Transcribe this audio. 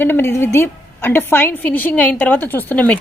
అంటే మరి ఇది అంటే ఫైన్ ఫినిషింగ్ అయిన తర్వాత చూస్తున్న.